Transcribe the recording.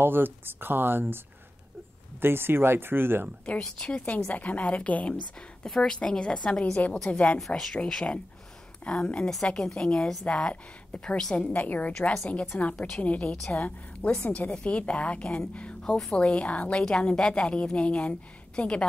All the cons, they see right through them. There's two things that come out of games. The first thing is that somebody's able to vent frustration. And the second thing is that the person that you're addressing gets an opportunity to listen to the feedback and hopefully lay down in bed that evening and think about.